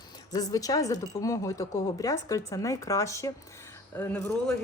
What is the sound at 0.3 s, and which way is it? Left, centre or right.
A woman's voice, centre.